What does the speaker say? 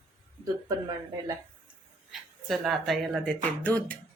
दूध पण मांडलेलं आहे. चला, आता याला देते दूध.